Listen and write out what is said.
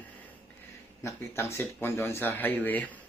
Nakitang cellphone doon sa highway.